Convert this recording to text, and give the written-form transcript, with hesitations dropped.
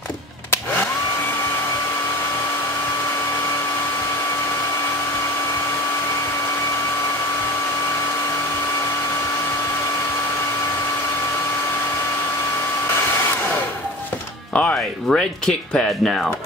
Alright, red kick pad now.